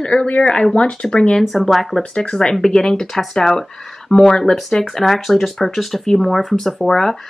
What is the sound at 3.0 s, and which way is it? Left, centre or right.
Speech, centre.